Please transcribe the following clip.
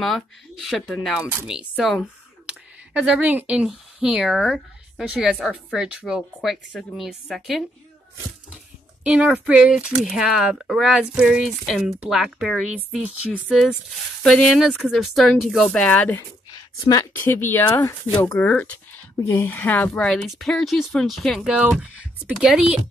Shipped them down for me. So, has everything in here. I'll show you guys our fridge real quick, so give me a second. In our fridge, we have raspberries and blackberries, these juices, bananas because they're starting to go bad, Smacktivia yogurt. We can have Riley's pear juice when she can't go, spaghetti.